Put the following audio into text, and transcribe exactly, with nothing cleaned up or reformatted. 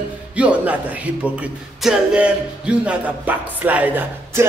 You're not a hypocrite. Tell them you're not a backslider. Tell